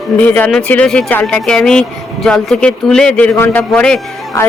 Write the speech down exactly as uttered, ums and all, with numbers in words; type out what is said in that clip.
ভেজানো ছিল, সেই চালটাকে আমি জল থেকে তুলে দেড় ঘন্টা পরে আর।